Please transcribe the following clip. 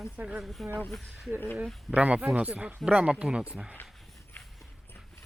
Jakby to miało być Brama północna. Brama północna.